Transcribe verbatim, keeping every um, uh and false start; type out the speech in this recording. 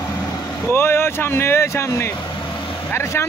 ওই ওই সামনে, ওই সামনে, আরে সামনে।